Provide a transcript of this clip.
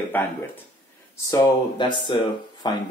Bandwidth. So that's a fine.